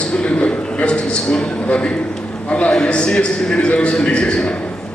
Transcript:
School is the best school అది. అలా SC ST reservation తీసేసిన.